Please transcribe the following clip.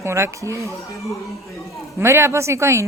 રાખીએ, મર્યા પછી કઈ.